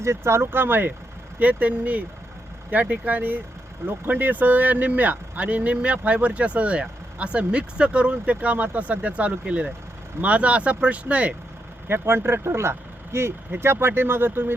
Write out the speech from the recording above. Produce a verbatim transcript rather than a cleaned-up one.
जे चालू काम आहे ते त्यांनी त्या ठिकाणी लोखंडी सळया निम्म्या आणि निम्म्या फायबरच्या सळया असं मिक्स करून ते काम आता सध्या चालू केलेलं आहे. माझा असा प्रश्न आहे ह्या कॉन्ट्रॅक्टरला की ह्याच्या पाठीमागं तुम्ही.